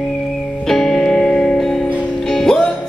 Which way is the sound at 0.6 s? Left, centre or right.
Centre.